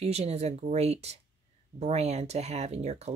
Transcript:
Fusion is a great brand to have in your collection.